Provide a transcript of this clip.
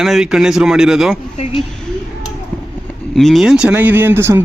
ಜಾಹ್ನವಿ ಕಣ್ಣೆಸರು ಮಾಡಿರೋದು. ನೀನೇನು ಚೆನ್ನಾಗಿದೆಯಾ ಅಂತ.